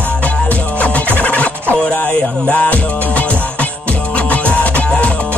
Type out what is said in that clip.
La loca, por ahí anda Lola, Lola, Lola.